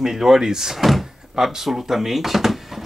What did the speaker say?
Melhores absolutamente.